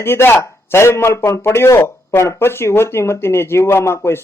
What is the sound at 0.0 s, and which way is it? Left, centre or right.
Speech, left.